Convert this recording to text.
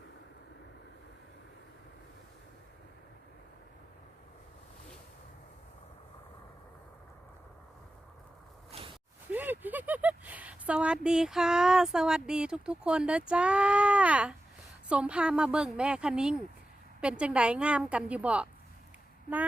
สวัสดีค่ะ สวัสดีทุกๆคนเด้อจ้า สมพามาเบิ่งแม่คะนิ้ง เป็นจังไดงามกันอยู่บ่ น่า